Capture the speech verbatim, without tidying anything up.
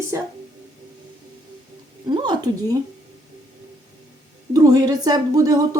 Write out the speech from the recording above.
Ну, а тоді другий рецепт буде готовий.